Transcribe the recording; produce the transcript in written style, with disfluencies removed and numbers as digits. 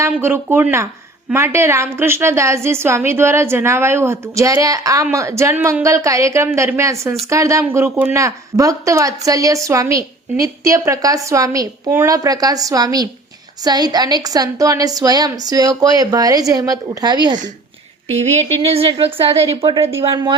ગુરુકુળના માટે રામકૃષ્ણ દાસજી સ્વામી દ્વારા જણાવાયું હતું. જ્યારે આ જનમંગલ કાર્યક્રમ દરમિયાન સંસ્કારધામ ગુરુકુળના ભક્ત વાત્સલ્ય સ્વામી, નિત્ય પ્રકાશ સ્વામી, પૂર્ણ પ્રકાશ સ્વામી સહિત અનેક સંતો અને સ્વયં સેવકોએ ભારે જહેમત ઉઠાવી હતી. TV 18 news network સાથે રિપોર્ટર દિવાન.